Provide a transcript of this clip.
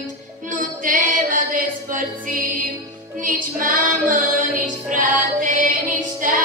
Nu te va despărți nici mamă, nici frate, nici tată.